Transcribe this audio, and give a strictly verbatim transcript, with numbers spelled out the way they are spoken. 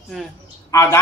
ఆ.